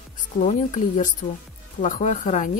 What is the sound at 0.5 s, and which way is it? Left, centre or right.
A woman's voice, left.